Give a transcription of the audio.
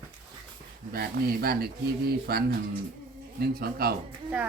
แบบนี้บ้านเลขที่ที่ฝันถึง129 จ้า